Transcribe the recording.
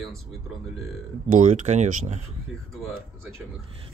Вы тронули. Будет, конечно. Их два. Зачем их?